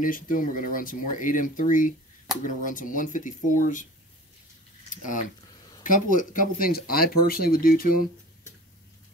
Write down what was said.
Ammunition through them. We're going to run some more 8M3. We're going to run some 154s. Couple things I personally would do to them.